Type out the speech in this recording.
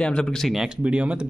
हम सब किसी नेक्स्ट वीडियो में।